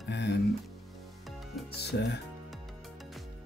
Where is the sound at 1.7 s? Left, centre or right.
Left.